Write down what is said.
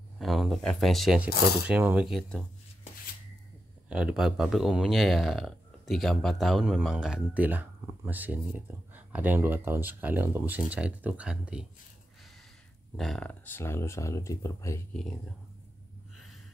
Nah, untuk efisiensi produksinya memang begitu. Ya, di pabrik-pabrik umumnya ya 3-4 tahun memang ganti lah mesin gitu. Ada yang 2 tahun sekali untuk mesin jahit itu ganti, nggak selalu-selalu diperbaiki gitu.